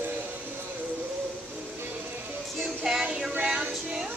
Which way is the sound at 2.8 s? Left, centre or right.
Centre.